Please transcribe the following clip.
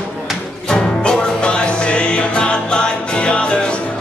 But if I say I'm not like the others.